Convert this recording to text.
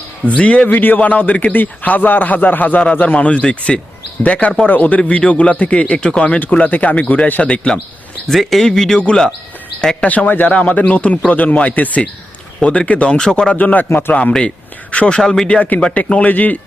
জিয়ে ভিডিও বানা ওদেরকে দিই, হাজার হাজার হাজার হাজার মানুষ দেখছে। দেখার পরে ওদের ভিডিওগুলা থেকে একটু কমেন্টগুলা থেকে আমি ঘুরে আসা দেখলাম যে এই ভিডিওগুলা একটা সময় যারা আমাদের নতুন প্রজন্ম আইতেছে ওদেরকে ধ্বংস করার জন্য একমাত্র আমরে সোশ্যাল মিডিয়া কিংবা টেকনোলজি।